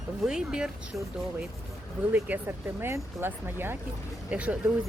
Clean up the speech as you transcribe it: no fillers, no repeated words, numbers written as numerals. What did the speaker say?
Вибір чудовий, великий асортимент, класна якість. Так що, друзі,